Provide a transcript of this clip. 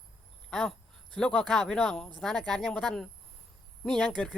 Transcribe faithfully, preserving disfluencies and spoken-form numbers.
เอาสรุปคร่าวๆพี่น้องสถานการณ์ยังบ่ทัน มีหยังเกิดขึ้น.